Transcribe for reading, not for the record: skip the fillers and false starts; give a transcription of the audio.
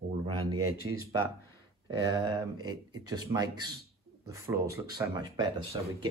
all around the edges, but it just makes the floors look so much better. So we get